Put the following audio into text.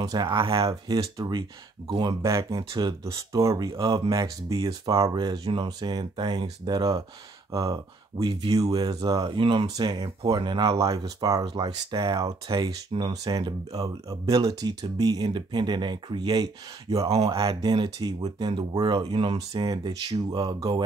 I'm saying? I have history going back into the story of Max B as far as, you know what I'm saying, things that we view as, you know what I'm saying, important in our life as far as like style, taste, you know what I'm saying, the ability to be independent and create your own identity within the world, you know what I'm saying, that you go.